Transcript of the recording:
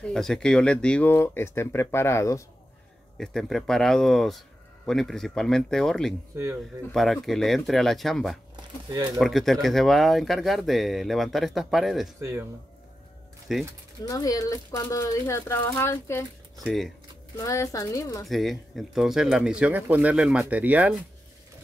Sí. Así es que yo les digo, estén preparados, bueno, y principalmente Orlin, para que le entre a la chamba. Sí, porque usted es el que se va a encargar de levantar estas paredes. Sí, hombre. ¿Sí? No, y él cuando dije a trabajar es que no se desanima. Sí, entonces la misión es ponerle el material.